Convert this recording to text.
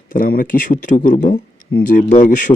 তাহলে আমরা কি সূত্র করব? যে বর্গের।